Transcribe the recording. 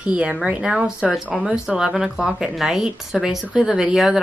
p.m. right now, so it's almost 11 o'clock at night. So basically the video that